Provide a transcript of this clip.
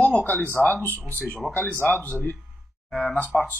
Colocalizados, ou seja, localizados ali nas partes